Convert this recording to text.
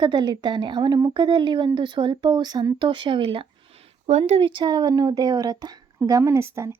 ದುಃಖದಲ್ಲಿದ್ದಾನೆ. ಅವನ ಮುಖದಲ್ಲಿ ಒಂದು ಸ್ವಲ್ಪವೂ ಸಂತೋಷವಿಲ್ಲ. ಒಂದು ವಿಚಾರವನ್ನು ದೇವವ್ರತ ಗಮನಿಸ್ತಾನೆ.